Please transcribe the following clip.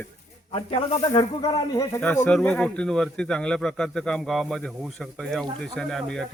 आणि त्याला आता घरकू करा आणि हे सगळं त्या सर्व गोष्टींवरती चांगल्या प्रकारचं काम गावामध्ये होऊ शकतं या उद्देशाने आम्ही या.